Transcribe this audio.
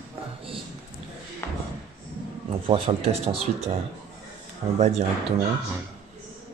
On pourra faire le test ensuite en bas directement. Ouais.